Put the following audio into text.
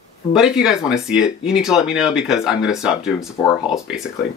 But if you guys want to see it, you need to let me know because I'm going to stop doing Sephora hauls basically.